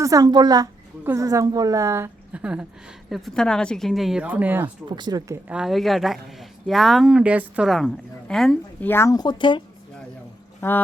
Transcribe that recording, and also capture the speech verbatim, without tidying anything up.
상볼라, 꾸수상볼라. 부탄 아가씨 굉장히 예쁘네요. 복스럽게. 아, 여기가 라, 양 레스토랑 and 양 호텔. Yeah, yeah. 아.